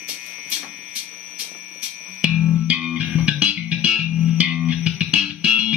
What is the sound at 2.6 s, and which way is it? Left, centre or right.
Music, centre.